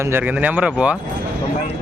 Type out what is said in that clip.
జరిగింది. నెంబర్ పో.